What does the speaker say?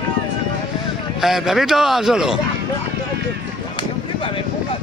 Pepito al suelo.